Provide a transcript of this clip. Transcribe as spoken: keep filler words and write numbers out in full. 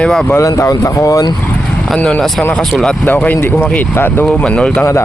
May babaw lang taon takon. Ano na sang nakasulat daw kay hindi ko makita daw manol ta nga.